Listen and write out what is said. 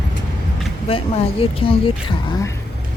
แวะมายืดแข้งยืดขา